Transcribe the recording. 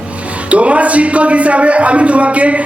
তোমার শিক্ষক হিসাবে আমি তোমাকে